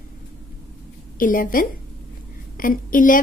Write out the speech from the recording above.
11 and 11.